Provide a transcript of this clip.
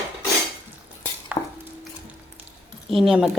ഇനി നമുക്ക്